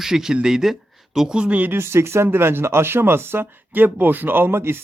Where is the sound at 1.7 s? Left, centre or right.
Right.